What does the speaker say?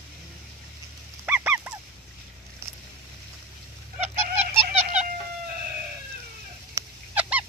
(no speech)